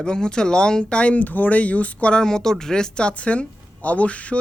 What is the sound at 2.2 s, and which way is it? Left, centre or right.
Speech, centre.